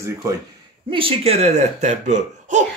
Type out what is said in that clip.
Hogy mi sikeredett ebből. Hopp!